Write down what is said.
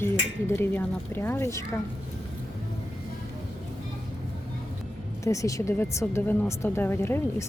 І дерев'яна пряжечка. 1999 гривень і.